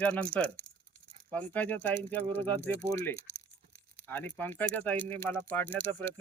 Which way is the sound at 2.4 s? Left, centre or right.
Right.